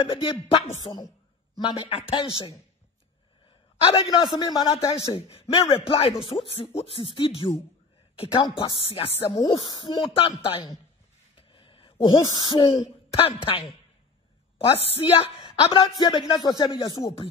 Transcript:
Mede ba wo so no, ma me attention. Abɛgyina so me ma no attention, me reply no so. Wote studio keka nkwasi asɛm, wo ho fo tantan, wo ho fo tantan. Kwasia aberanteɛ bɛgyina social media so wɔ piri.